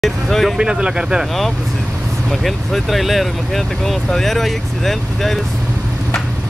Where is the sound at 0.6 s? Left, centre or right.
Centre.